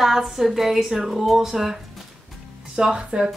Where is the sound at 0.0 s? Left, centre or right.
Centre.